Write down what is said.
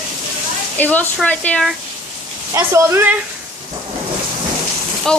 It was right there. Jeg så den, jeg. Oh.